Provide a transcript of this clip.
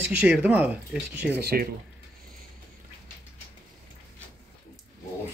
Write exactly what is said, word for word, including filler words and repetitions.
Eskişehir değil mi abi? Eskişehir. Eskişehir bu.